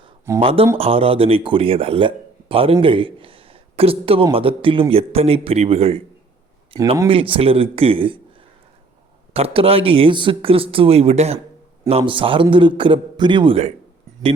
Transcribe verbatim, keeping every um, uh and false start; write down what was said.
மதம் ஆராதனைக்குரியதல்ல. பாருங்கள், கிறிஸ்தவ மதத்திலும் எத்தனை பிரிவுகள். நம்மில் சிலருக்கு கர்த்தராகிய இயேசு கிறிஸ்துவை விட நாம் சார்ந்திருக்கிற பிரிவுகள்.